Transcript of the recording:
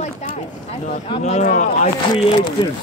Like that. I No, I create things.